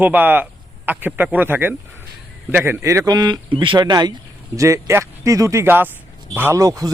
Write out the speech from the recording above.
বা আক্ষেপটা করে থাকেন। দেখেন, এরকম বিষয় নাই যে একটি দুটি গাছ ভালো খুঁজে।